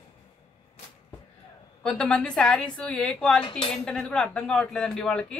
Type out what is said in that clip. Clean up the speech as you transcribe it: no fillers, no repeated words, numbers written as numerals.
కొంతమంది శారీస్ ఏ క్వాలిటీ ఏంటనేది కూడా అర్థం కావట్లేదండి వాళ్ళకి.